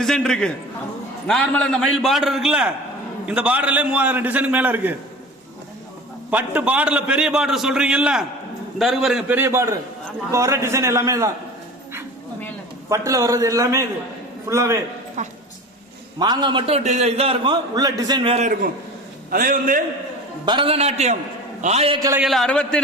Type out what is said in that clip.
Design இருக்கு. நார்மலா இந்த மயில் பார்டர் இருக்குல்ல, இந்த பார்டர்ல 3000 டிசைனுக்கு மேல இருக்கு. பட்டு பார்டர்ல பெரிய பார்டர் சொல்றீங்கல்ல, இந்த இருக்கு பாருங்க பெரிய பார்டர். இப்போ வர்ற டிசைன் எல்லாமே தான். பட்டுல வர்றது எல்லாமே இது ஃபுல்லாவே. மாங்காய் மட்டும் இதா இருக்கும், உள்ள டிசைன் வேற இருக்கும். அதே வந்து பரதநாட்டியம் ஆயக்கலைகள் 60.